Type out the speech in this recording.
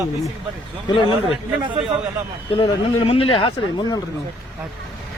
ಇಲ್ಲ, ನಿಲ್ರಿ. ಇಲ್ಲ ಇಲ್ಲ, ನಿಲ್ಲಿ, ಮುಂದೆ ಹಾಸರಿ, ಮುಂದೆ ನಿಲ್ರಿ ನೀವು.